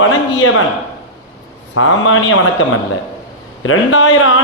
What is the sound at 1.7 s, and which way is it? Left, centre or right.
Speech, left.